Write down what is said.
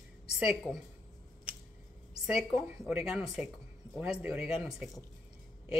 Seco, seco, orégano seco, hojas de orégano seco.